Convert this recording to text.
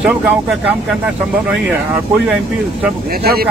सब गांव का काम करना संभव नहीं है और कोई एमपी सब।